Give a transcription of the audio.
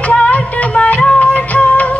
Jat Maratha.